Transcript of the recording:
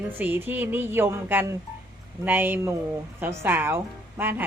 สีที่นิยมกัน ในหมู่สาวๆ บ้านหา